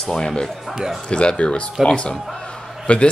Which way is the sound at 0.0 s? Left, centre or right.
Centre.